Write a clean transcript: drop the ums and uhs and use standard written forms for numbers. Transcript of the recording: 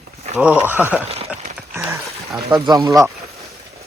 हो, आता जमला.